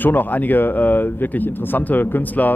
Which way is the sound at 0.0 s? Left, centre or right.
Left.